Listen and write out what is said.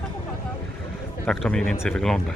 Tak to mniej więcej wygląda.